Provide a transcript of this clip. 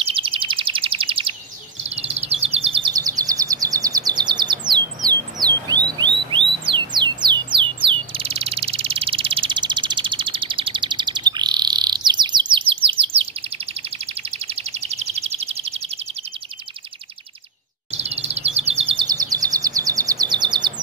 (no speech)